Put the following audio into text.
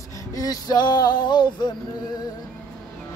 E salva-me.